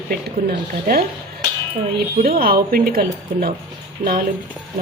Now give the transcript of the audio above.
పెట్టుకున్నాం కదా. ఇప్పుడు ఆవపిండి కలుపుకున్నాం. 4.